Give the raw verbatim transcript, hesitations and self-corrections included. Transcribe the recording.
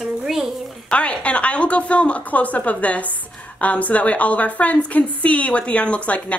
Some green. All right, and I will go film a close-up of this um, so that way all of our friends can see what the yarn looks like next.